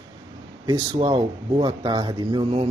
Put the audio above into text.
Pessoal, boa tarde. Meu nome